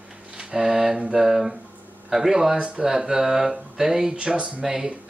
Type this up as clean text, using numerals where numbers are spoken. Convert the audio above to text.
And I realized that they just made